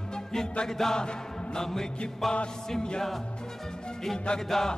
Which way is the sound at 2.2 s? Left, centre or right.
Centre.